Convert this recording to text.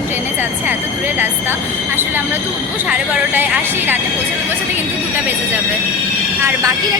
ট্রেনে যাচ্ছে, এত দূরের রাস্তা। আসলে আমরা তো উঠবো 12:30টায়, আসি রাতে পৌঁছাতে পৌঁছাতে কিন্তু 2টা বেজে যাবে। আর বাকিরা।